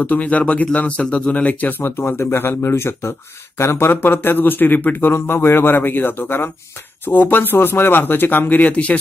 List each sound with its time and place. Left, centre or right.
0.0 s speech: centre